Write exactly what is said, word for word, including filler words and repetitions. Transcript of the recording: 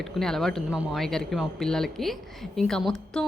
పెట్టుకునే అలవాటు ఉంది మా మామయ్య గారికి, మా పిల్లలకి. ఇంకా మొత్తం.